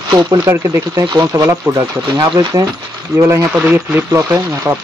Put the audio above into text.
तो ओपन करके देखते हैं कौन सा वाला प्रोडक्ट है। तो यहाँ पर देखते हैं ये वाला, यहाँ पर देखिए फ्लिप फ्लॉप है, यहाँ पर।